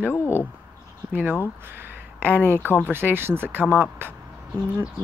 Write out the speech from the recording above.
No, you know, any conversations that come up,